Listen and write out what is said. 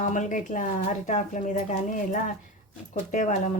మామూలుగా ఇట్లా అరిటాకుల మీద కానీ ఇలా కొట్టేవాళ్ళం.